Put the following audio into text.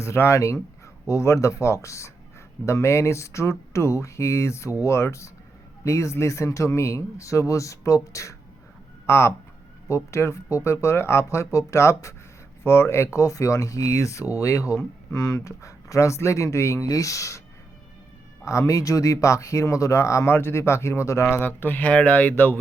Running over the fox. The man is true to his words. Please listen to me. Sabuj popped up, পোপের পরে up হয়, popped up for a coffee on his way home. Translate into English. আমার যদি পাখির মতো ডানা থাকতো, had I the